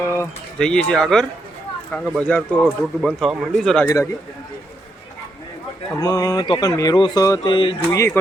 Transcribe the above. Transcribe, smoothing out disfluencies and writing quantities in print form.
જઈએ છીએ આગળ, કારણ કે બજાર તો અડધું અડધું બંધ થવા માંડ્યું છે રાગી રાગી. આમાં તો કણ મેરો છે તે જોઈએ.